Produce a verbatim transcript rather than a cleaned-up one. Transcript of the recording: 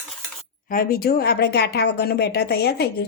હવે બીજું આપણે ગાંઠા વગરનું બેટર તૈયાર થઈ ગયું.